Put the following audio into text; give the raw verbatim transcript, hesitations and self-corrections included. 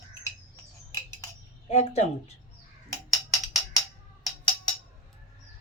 এক চামচ।